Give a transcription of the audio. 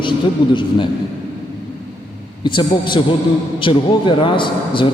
Що ти будеш в небі. І це Бог сьогодні черговий раз звертає.